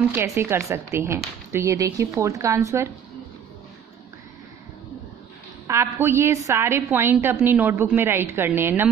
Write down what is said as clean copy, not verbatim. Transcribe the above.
हम कैसे कर सकते हैं। तो ये देखिए फोर्थ का आंसर। आपको ये सारे पॉइंट अपनी नोटबुक में राइट करने हैं।